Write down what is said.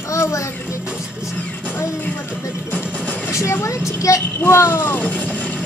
Oh, whatever, this. I didn't want the medical. Actually, I wanted to get. Whoa!